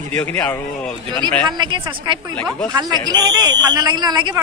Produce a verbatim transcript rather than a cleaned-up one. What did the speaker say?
ভিডিঅ'খিনি আৰু যিমান পাৰে যদি ভাল লাগে ছাবস্ক্ৰাইব কৰিব। ভাল লাগিব, share লাগিলেহে দেই, ভাল নালাগিলে নালাগে বাৰু।